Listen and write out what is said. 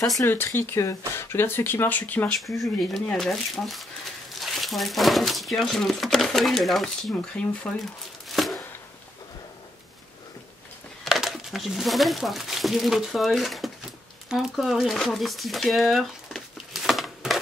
Fasse le tri que je regarde ceux qui marchent, ceux qui marchent plus, je vais les donner à Jade, je pense. On va prendre le sticker, j'ai mon truc à foil là aussi, mon crayon foil. Enfin, j'ai du bordel quoi. Des rouleaux de foil. Encore et encore des stickers.